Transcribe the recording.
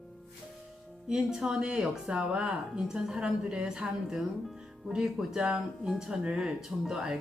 인천의 역사와 인천 사람들의 삶 등 우리 고장 인천을 좀 더 알게.